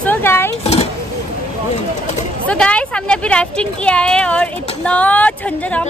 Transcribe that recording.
So guys हमने अभी rafting किया है और इतना ठंडा।